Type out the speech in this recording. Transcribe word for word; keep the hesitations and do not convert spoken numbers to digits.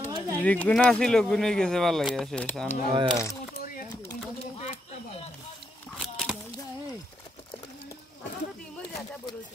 যেগুলো আছিল গুনে গেছে, ভালো লাগে শেষ আর না।